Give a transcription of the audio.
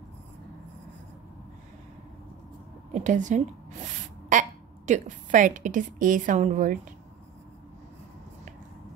It isn't fat, fat. It is A sound word.